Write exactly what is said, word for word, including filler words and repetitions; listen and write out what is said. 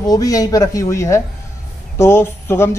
वो भी यहीं पे रखी हुई है। तो सुगम जी।